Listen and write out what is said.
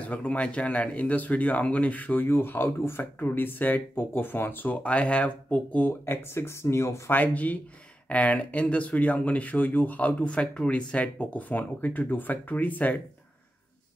Welcome to my channel, and in this video I'm going to show you how to factory reset Poco phone. So I have Poco X6 Neo 5G, and in this video I'm going to show you how to factory reset Poco phone. Okay, to do factory reset,